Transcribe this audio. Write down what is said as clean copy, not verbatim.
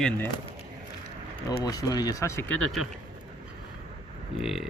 겠네. 여기 보시면 이제 사시 깨졌죠? 예.